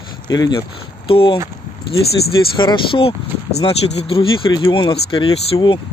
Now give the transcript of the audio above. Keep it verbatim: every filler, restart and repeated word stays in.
Или нет, то если здесь хорошо, значит, в других регионах, скорее всего,